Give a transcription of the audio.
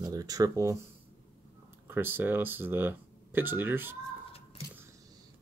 Another triple. Chris Sale. This is the pitch leaders.